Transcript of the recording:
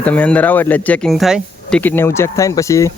તમે અંદર આવો એટલે ચેકિંગ થાય, ટિકિટને એવું ચેક થાય ને પછી.